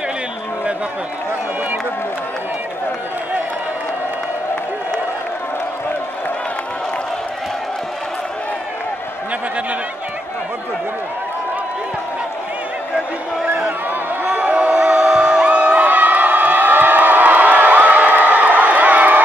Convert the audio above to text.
Ñafekat la de.